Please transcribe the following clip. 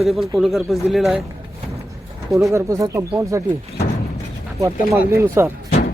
पण कोनोकार्पस दिलेला आहे. कोनोकार्पस हा कंपाऊंडसाठी वाढत्या मागणीनुसार.